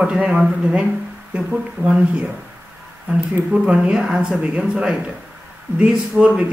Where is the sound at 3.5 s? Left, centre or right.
Centre.